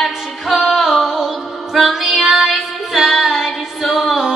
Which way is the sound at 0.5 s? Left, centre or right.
Centre.